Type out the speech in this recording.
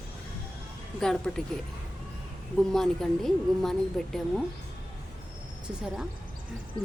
గడపటికి గుమ్మానికి అండి, గుమ్మానికి పెట్టాము. చూసారా?